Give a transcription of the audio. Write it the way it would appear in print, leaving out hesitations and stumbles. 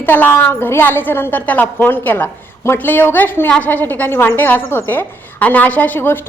त्याला घरी आल्याच्या नंतर त्याला फोन केला, म्हटलं योगेश, मी अशा अशा ठिकाणी भांडे घासत होते आणि अशी अशी गोष्ट.